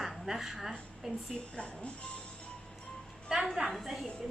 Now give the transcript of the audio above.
ลังนะคะ เป็นซิปหลัง ด้านหลังจะเห็นเป็น